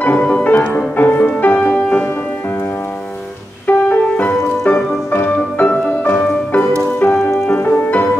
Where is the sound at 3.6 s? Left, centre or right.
Left.